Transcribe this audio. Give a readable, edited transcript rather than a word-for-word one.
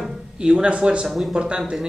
Y una fuerza muy importante en